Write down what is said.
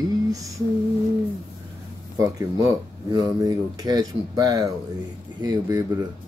Fuck him up. You know what I mean? Go catch him bow, and he ain't be able to.